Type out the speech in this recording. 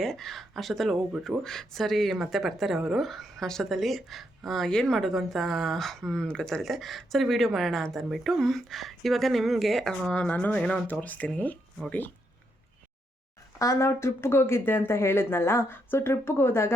ಅಷ್ಟೊತ್ತಲ್ಲಿ ಹೋಗ್ಬಿಟ್ರು. ಸರಿ, ಮತ್ತೆ ಬರ್ತಾರೆ ಅವರು. ಅಷ್ಟೊತ್ತಲ್ಲಿ ಏನು ಮಾಡೋದು ಅಂತ ಗೊತ್ತಾಗತ್ತೆ. ಸರಿ, ವೀಡಿಯೋ ಮಾಡೋಣ ಅಂತ ಅಂದ್ಬಿಟ್ಟು ಇವಾಗ ನಿಮಗೆ ನಾನು ಏನೋ ಒಂದು ತೋರಿಸ್ತೀನಿ ನೋಡಿ. ನಾವು ಟ್ರಿಪ್ಗೆ ಹೋಗಿದ್ದೆ ಅಂತ ಹೇಳಿದ್ನಲ್ಲ, ಸೊ ಟ್ರಿಪ್ಗೆ ಹೋದಾಗ.